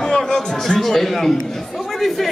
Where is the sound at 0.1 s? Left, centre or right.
Centre.